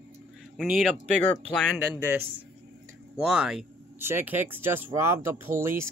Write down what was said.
We need a bigger plan than this. Why? Chick Hicks just robbed a police